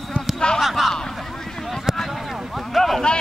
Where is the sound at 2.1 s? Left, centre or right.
Centre.